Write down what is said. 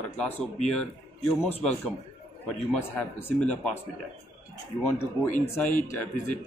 A glass of beer, you're most welcome, but you must have a similar pass with that. You want to go inside, visit.